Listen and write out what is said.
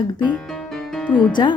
থাকবে, প্রজা।